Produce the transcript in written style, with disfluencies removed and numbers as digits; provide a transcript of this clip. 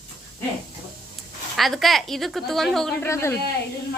ಅದಕ್ಕ ಇದಕ್ಕೆ ತಗೊಂಡ್ ಹೋಗ್ರಿ ಅದನ್ನ.